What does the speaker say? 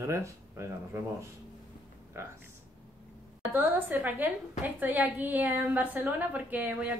Señores, venga, nos vemos. Gas. A todos, soy Raquel, estoy aquí en Barcelona porque voy a